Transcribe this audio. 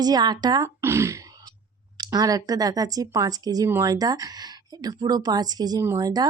KG আটা, আর একটা দেখাচ্ছি 5 কেজি ময়দা, এটা পুরো 5 কেজি ময়দা।